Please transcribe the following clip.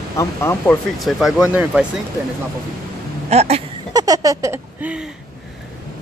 I'm 4 feet, so if I go in there and if I sink, then it's not 4 feet.